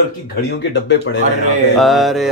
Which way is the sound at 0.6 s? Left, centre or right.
Left.